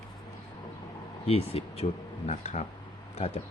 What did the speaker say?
20 ชุดนะครับ ถ้าจะ